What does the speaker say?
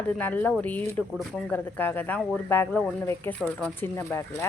அது நல்ல ஒரு ஈல்டு கொடுக்குங்கிறதுக்காக தான் ஒரு பேக்கில் ஒன்று வைக்க சொல்கிறோம், சின்ன பேக்கில்.